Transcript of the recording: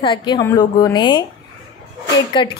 था कि हम लोगों ने केक कट।